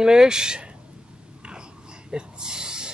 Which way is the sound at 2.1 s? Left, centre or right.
Centre.